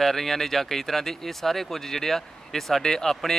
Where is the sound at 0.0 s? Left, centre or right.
Centre.